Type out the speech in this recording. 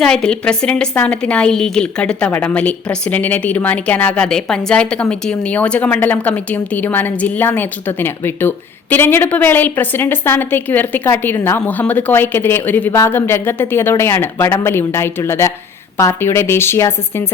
പഞ്ചായത്തിൽ പ്രസിഡന്റ് സ്ഥാനത്തിനായി ലീഗിൽ കടുത്ത വടംവലി. പ്രസിഡന്റിനെ തീരുമാനിക്കാനാകാതെ പഞ്ചായത്ത് കമ്മിറ്റിയും നിയോജക മണ്ഡലം കമ്മിറ്റിയും തീരുമാനം ജില്ലാ നേതൃത്വത്തിന് വിട്ടു. തിരഞ്ഞെടുപ്പ് വേളയിൽ പ്രസിഡന്റ് സ്ഥാനത്തേക്ക് ഉയർത്തിക്കാട്ടിയിരുന്ന മുഹമ്മദ് കോയക്കെതിരെ ഒരു വിഭാഗം രംഗത്തെത്തിയതോടെയാണ് വടംവലി ഉണ്ടായിട്ടുള്ളത്. പാർട്ടിയുടെ ദേശീയ അസിസ്റ്റന്റ്.